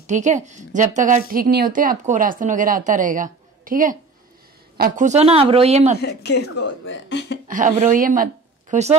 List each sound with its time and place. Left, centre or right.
0.0 s a woman's voice: right
5.9 s speech: left
7.4 s speech: right